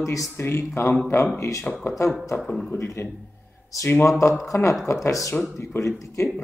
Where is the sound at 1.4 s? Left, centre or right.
Left.